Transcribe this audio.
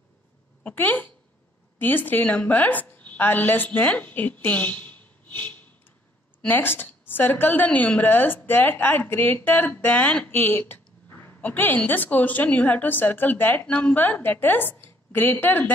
Okay, these three numbers are less than 18. Next, circle the numerals that are greater than 8. Okay, in this question you have to circle that number that is greater than.